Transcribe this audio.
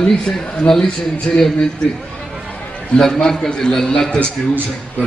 Analicen seriamente las marcas de las latas que usan.